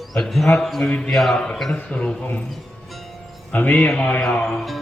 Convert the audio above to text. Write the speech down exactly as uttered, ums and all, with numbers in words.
ಅಧ್ಯಾತ್ಮ ವಿದ್ಯಾ ಪ್ರಕಟ ಸ್ವರೂಪಂ ಅಮೇಯ ಮಾಯಾ.